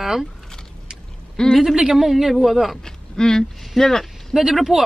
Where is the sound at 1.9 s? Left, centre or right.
Centre.